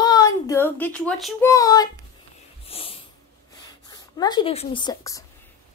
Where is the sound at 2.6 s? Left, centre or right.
Centre.